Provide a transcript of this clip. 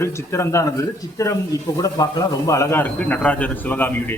சித்திரம் தான் இருந்தது. சித்திரம் இப்போ கூட பார்க்கலாம், ரொம்ப அழகா இருக்கு. நடராஜர் சிவகாமியுடைய.